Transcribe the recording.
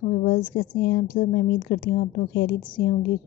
Viewers, कैसे हैं आप सब? मैं उम्मीद करती हूँ आप लोग खैरियत से होंगे।